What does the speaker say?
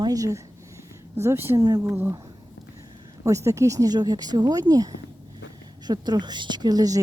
Майже зовсім не було. Ось такий сніжок, як сьогодні, що трошечки лежить.